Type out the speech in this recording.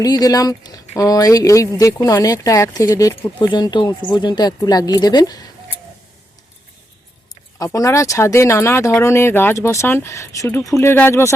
দিলাম। এই এই দেখুন অনেকটা 1 থেকে 1.5 ফুট পর্যন্ত উঁচু পর্যন্ত একটু লাগিয়ে দেবেন। আপনারা ছাদে নানা ধরনের গাছ বসান, শুধু ফুলের গাছ বসান।